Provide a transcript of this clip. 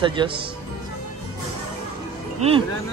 Sa Diyos.